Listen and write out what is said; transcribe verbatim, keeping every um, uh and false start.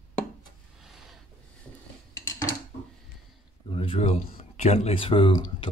You want to drill gently through the